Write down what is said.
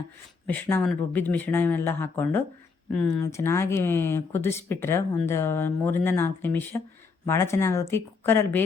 ಮಿಶ್ರಣವನ್ನು, ರುಬ್ಬಿದ ಮಿಶ್ರಣವನ್ನೆಲ್ಲ ಹಾಕ್ಕೊಂಡು ಚೆನ್ನಾಗಿ ಕುದಿಸ್ಬಿಟ್ರೆ ಒಂದು 3ರಿಂದ 4 ನಿಮಿಷ ಭಾಳ ಚೆನ್ನಾಗಿರುತ್ತೆ. ಕುಕ್ಕರಲ್ಲಿ ಬೇಗ.